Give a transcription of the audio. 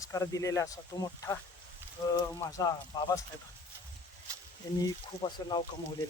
पुरस्कार दिलेला असा तो मोठा माझा बाबासाहेब यांनी खूप असं नाव कमवलेलं.